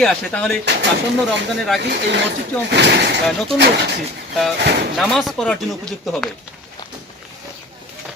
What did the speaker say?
আসে, তাহলে আসন্ন রমজানের আগেই এই মসজিদটি অন্তত নতুন মসজিদটি নামাজ পড়ার জন্য উপযুক্ত হবে।